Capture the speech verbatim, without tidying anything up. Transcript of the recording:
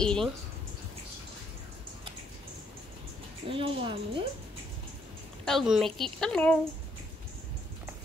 Eating. You know what I mean? Oh, Mickey. Hello.